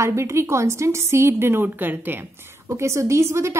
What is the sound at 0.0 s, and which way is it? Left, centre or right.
A woman's voice, right.